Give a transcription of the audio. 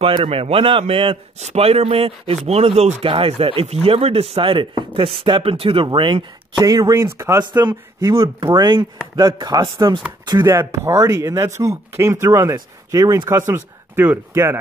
Spider-Man. Why not, man? Spider-Man is one of those guys that if he ever decided to step into the ring, J-Raines Custom, he would bring the customs to that party. And that's who came through on this. J-Raines Customs, dude, again,